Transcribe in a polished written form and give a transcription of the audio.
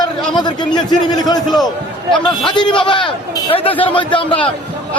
আমাদেরকে নিয়ে ছিনিমিনি করেছিল। আমরা স্বাধীনভাবে এই দেশের মধ্যে আমরা।